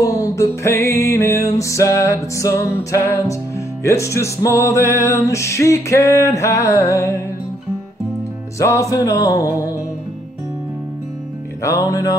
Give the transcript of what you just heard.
The pain inside, but sometimes it's just more than she can hide. It's off and on, and on and on.